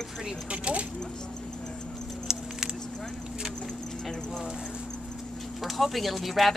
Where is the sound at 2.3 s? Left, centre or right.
Centre.